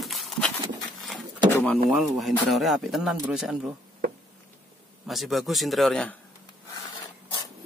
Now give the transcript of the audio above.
Itu manual, wah interiornya apik tenan bro, bro. Masih bagus interiornya.